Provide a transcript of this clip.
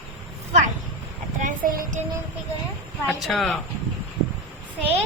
Y. આ ત્રણ લીટીને ગયા. અચ્છા. સે.